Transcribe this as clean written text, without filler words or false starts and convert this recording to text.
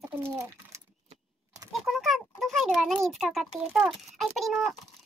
俗に言う。で、このカードファイルは何に使うかっていうと、アイプリの